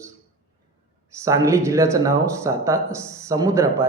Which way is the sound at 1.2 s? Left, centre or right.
Centre.